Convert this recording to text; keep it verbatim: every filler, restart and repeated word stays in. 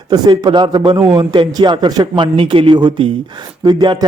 तसेच पदार्थ बनवून त्यांची आकर्षक मांडणी केली होती. विद्यार्थ्यांनी.